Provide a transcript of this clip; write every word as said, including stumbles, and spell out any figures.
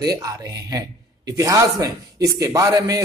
आ रहे हैं। इतिहास में इसके बारे में।